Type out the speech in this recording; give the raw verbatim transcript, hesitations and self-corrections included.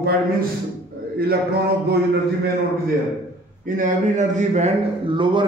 Occupied means electron of those energy may not be there. In every energy band, lower.